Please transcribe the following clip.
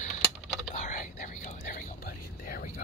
All right, there we go. There we go, buddy. There we go.